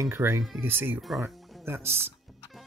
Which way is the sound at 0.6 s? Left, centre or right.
Right.